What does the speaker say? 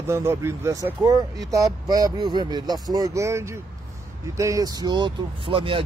Dando, abrindo dessa cor e vai abrir o vermelho, da flor grande. E tem esse outro flameadinho.